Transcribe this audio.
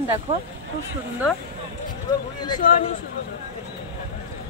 দেখো খুব সুন্দর, ভীষণই সুন্দর।